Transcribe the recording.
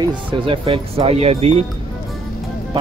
Seu Zé Félix aí é de